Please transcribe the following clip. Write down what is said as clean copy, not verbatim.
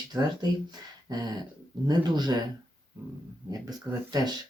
Четвертий. Не дуже, як би сказати, теж.